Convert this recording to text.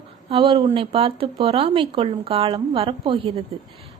அவர் உன்னை பார்த்து பொறாமை கொள்ளும் காலம் வரப்போகிறது.